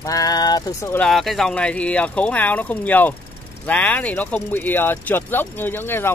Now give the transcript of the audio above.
Mà thực sự là cái dòng này thì khấu hao nó không nhiều, giá thì nó không bị trượt dốc như những cái dòng.